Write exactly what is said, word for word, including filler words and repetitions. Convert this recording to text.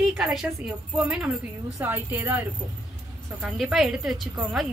Collections எப்போவுமே நம்மளுக்கு use ஆகிட்டே தான் இருக்கும். ஸோ கண்டிப்பாக எடுத்து வச்சுக்கோங்க.